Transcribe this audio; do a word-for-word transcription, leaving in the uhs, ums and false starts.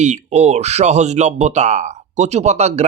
ও সহজলভ্যতা। কচুপাতা।